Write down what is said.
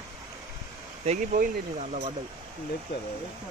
తెగిపోయింది నీ దాంట్లో పడ్డది. లేదు కదా.